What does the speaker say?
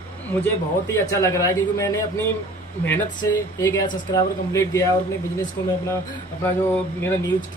मुझे बहुत ही अच्छा लग रहा है क्योंकि मैंने अपनी मेहनत से 1000 सब्सक्राइबर कंप्लीट किया और अपने बिजनेस को मैं अपना जो मेरा न्यूज़।